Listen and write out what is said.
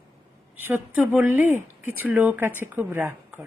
সত্য বললে কিছু লোক আছে খুব রাগ করে।